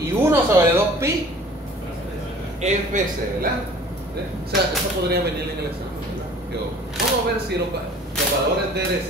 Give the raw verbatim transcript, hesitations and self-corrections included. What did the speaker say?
Y uno sobre dos pi F C, ¿verdad? ¿Sí? O sea, eso podría venir en el examen, ¿verdad? Yo, vamos a ver si los, los valores de R C.